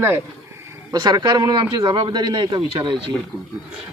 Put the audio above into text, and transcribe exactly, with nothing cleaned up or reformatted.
नाही. मग सरकार म्हणून आमची जबाबदारी नाही का विचारायची?